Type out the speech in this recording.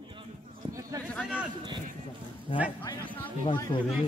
Ja, das war so.